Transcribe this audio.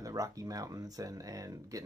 The Rocky Mountains and getting